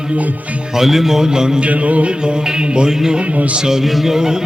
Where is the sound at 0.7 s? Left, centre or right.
Centre.